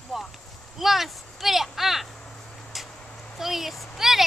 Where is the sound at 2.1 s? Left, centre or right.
Centre.